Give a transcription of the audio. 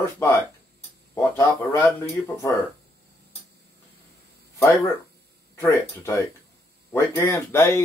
First bike. What type of riding do you prefer? Favorite trip to take? Weekends, day,